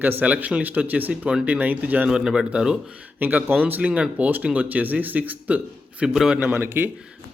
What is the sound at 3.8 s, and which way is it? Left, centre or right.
A man's voice, right.